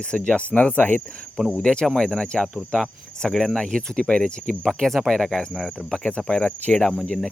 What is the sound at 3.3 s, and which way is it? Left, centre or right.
Speech, centre.